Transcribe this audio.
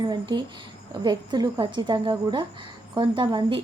వ్యక్తులు ఖచ్చితంగా కూడా కొంతమంది.